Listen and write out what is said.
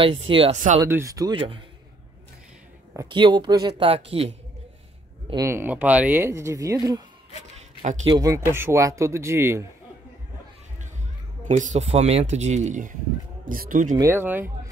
Vai ser a sala do estúdio, ó. Aqui eu vou projetar aqui uma parede de vidro. Aqui eu vou encolchoar todo de com esse sofamento de estúdio mesmo, né?